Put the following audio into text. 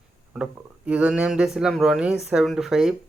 আমরা user name দিয়েছিলাম রনি 75।